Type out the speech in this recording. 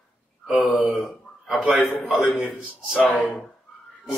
I played football in Memphis, so.